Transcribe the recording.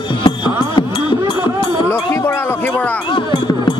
Lakshmi Bora, Lakshmi Bora.